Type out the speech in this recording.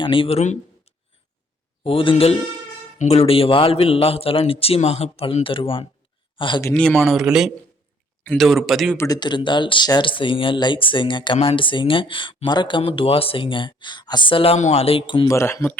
அனைவரும் ஓதுங்கள். உங்களுடைய வாழ்வில் அல்லாஹ் தஆலா நிச்சயமாக பலன் தருவான். ஆக கண்ணியமானவர்களே, இந்த ஒரு பதிவு பிடித்திருந்தால் ஷேர் செய்யுங்க, லைக் செய்யுங்க, கமெண்ட் செய்யுங்க, மறக்காமல் துவா செய்யுங்க. அஸ்ஸலாமு அலைக்கும் வரஹ்மத்துல்லாஹி.